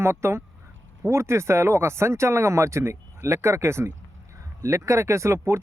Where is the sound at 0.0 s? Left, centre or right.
Right.